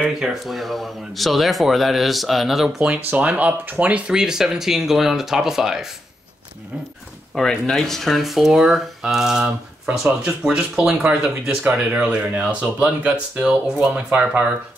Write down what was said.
Very carefully about what I want to do. So therefore, that is another point. So I'm up 23-17 going on the top of 5. All right, Knights turn 4. Francois, we're just pulling cards that we discarded earlier now. So Blood and Guts still, Overwhelming Firepower.